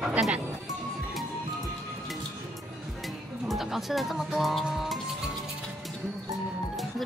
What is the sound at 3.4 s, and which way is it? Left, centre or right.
Speech, centre.